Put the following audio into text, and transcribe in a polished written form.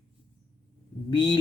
B.